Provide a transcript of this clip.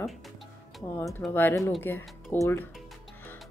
और थोड़ा वायरल हो गया है कोल्ड।